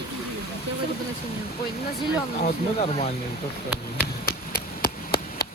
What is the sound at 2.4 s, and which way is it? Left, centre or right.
Speech, centre.